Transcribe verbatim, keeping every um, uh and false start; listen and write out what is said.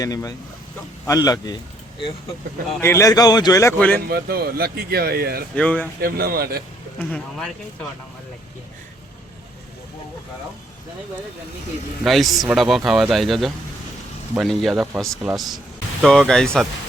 નહીં ભાઈ, અનલકી એટલે જ કહું, હું જોઈ લે ખોલીને. નંબર તો લકી કહેવાય યાર. એવું છે? એમના માટે. અમારે કઈ સો નંબર લખીએ. ગાઈસ, વડાપાવ ખાવા તો આવી જજો, બની ગયા હતા ફર્સ્ટ ક્લાસ. તો ગાઈસ.